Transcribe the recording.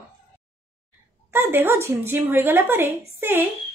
ତା ଦେହ ଝିମଝିମ ହୋଇଗଲା ପରେ ସେ।